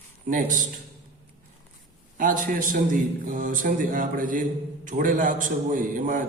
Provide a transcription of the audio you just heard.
Next, આ છે સંધિ. સંધિ આપણે જે જોડેલા અક્ષર હોય એમાં.